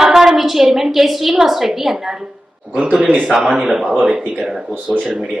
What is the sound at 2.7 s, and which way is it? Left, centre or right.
A woman's voice, right.